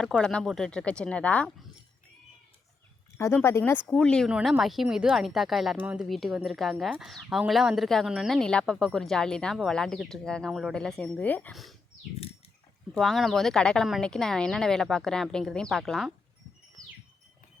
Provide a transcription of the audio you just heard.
கோலம் தான் போட்டுட்ருக்கேன் சின்னதாக. அதுவும் பார்த்திங்கன்னா ஸ்கூல் லீவுனோடனே மஹி மீது அனிதாக்கா எல்லாருமே வந்து வீட்டுக்கு வந்திருக்காங்க. அவங்களாம் வந்திருக்காங்கன்னொன்னே நிலா பாப்பாவுக்கு ஒரு ஜாலி தான். இப்போ விளாண்டுக்கிட்டு இருக்காங்க அவங்களோட எல்லாம் சேர்ந்து. இப்போ வாங்க நம்ம வந்து கடைக்கிழமை அன்னைக்கு நான் என்னென்ன வேலை பார்க்குறேன் அப்படிங்கிறதையும் பார்க்கலாம்.